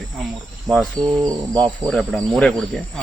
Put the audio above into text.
ಮೂರು. ಬಾಸು, ಬಾಫು, ರ್ಯಾಪಿಡಾನ್ ಮೂರೇ ಕೊಡ್ತೀಯ?